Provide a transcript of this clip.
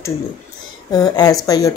To you as per your.